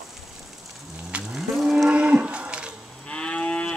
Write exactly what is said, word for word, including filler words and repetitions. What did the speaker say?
(no speech)